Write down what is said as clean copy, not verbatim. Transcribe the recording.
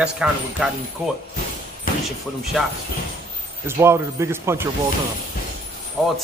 That's kind of what got him caught, reaching for them shots. Is Wilder the biggest puncher of all time? All